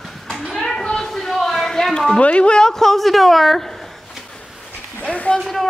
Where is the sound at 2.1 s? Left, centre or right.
Left.